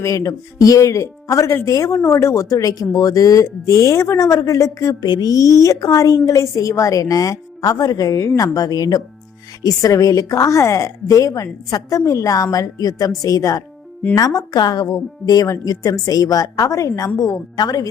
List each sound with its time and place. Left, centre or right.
0.0 s a woman's voice: left
4.9 s a woman's voice: left